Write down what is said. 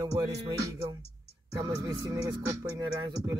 What is my ego? Kom ons weer sien ek is kop en rhymes op jou.